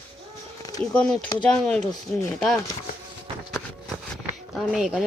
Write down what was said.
이거는 두 장을 줬습니다. 다음에 이거는.